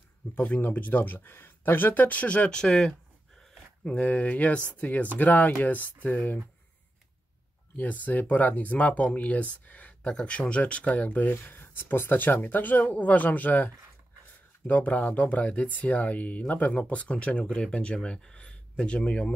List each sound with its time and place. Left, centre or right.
0.4 s speech: left; by 2.9 s centre
3.8 s speech: left
7.7 s speech: left
14.7 s speech: left